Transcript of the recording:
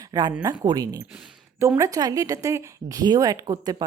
রান্না করিনি। তোমরা চাইলে এটাতে ঘিও অ্যাড করতে পারো।